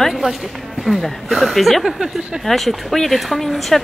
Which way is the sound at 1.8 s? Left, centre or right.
Centre.